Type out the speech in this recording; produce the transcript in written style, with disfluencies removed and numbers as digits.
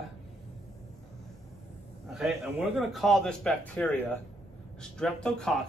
Okay, and we're going to call this bacteria Streptococcus.